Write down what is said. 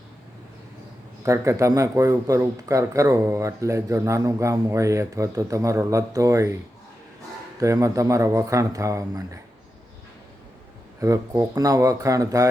કારણ કે તમે કોઈ ઉપર ઉપકાર કરો એટલે જો નાનું ગામ હોય અથવા તો તમારો લત્તો હોય તો એમાં તમારા વખાણ થવા માંડે. હવે કોકના વખાણ થાય.